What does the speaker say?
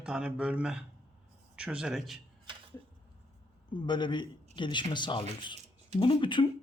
Tane bölme çözerek böyle bir gelişme sağlıyoruz. Bunu bütün